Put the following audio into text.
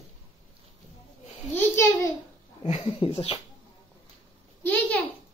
ये क्या है? ये क्या है?